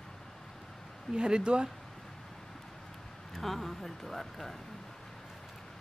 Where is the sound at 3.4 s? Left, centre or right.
Centre.